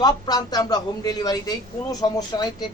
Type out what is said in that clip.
সব প্রান্তে আমরা হোম ডেলিভারি দেই, কোনো সমস্যা নাই।